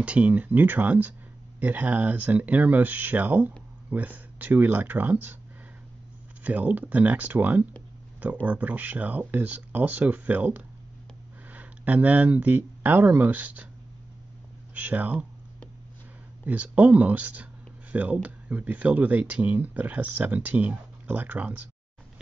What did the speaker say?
19 neutrons. It has an innermost shell with 2 electrons filled. The next one, the orbital shell, is also filled. And then the outermost shell is almost filled. It would be filled with 18, but it has 17 electrons.